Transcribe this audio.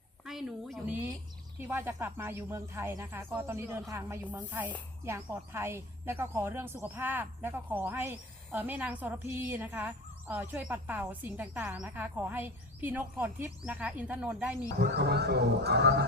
ให้หนูอยู่นี้ที่ว่าจะกลับมาอยู่เมืองไทยนะคะ ก็ตอนนี้เดินทางมาอยู่เมืองไทยอย่างปลอดภัย และก็ขอเรื่องสุขภาพ และก็ขอให้แม่นางโสระพีนะคะช่วยปัดเป่าสิ่งต่างๆนะคะ ขอให้พี่นกพรทิพย์นะคะ อินทนนท์ได้มี ภะคะวะโตอะระหะ